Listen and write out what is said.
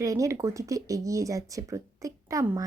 ট্রেনের গতিতে এগিয়ে যাচ্ছে প্রত্যেকটা।